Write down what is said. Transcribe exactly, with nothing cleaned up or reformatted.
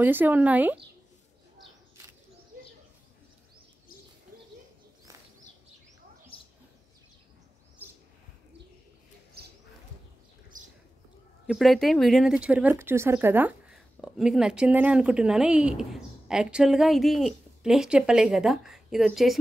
రోజెసే ఉన్నాయి. ఇప్పుడైతే వీడియోని అయితే చివరి వరకు చూసారు కదా, మీకు నచ్చిందని అనుకుంటున్నాను. ఈ యాక్చువల్గా ఇది ప్లేస్ చెప్పలే కదా, ఇది వచ్చేసి.